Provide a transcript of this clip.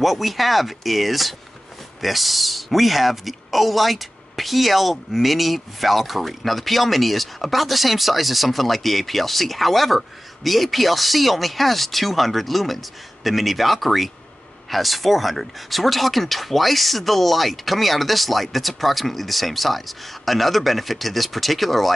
What we have is this. We have the Olight PL Mini Valkyrie. Now the PL Mini is about the same size as something like the APLC. However, the APLC only has 200 lumens. The Mini Valkyrie has 400. So we're talking twice the light coming out of this light that's approximately the same size. Another benefit to this particular light